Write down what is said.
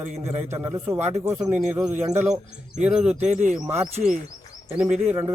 జరిగింది రైతన్నలు. సో వాటి కోసం నేను ఈరోజు ఎండలో, ఈరోజు తేదీ మార్చి 8,